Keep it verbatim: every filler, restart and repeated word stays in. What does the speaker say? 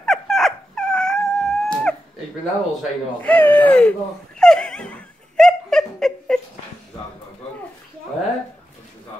Ik ben nou al zenuwachtig. Zaterdag. Zaterdag ook. Hè? Zaterdag.